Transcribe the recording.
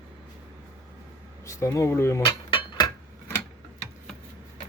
Встановлюємо.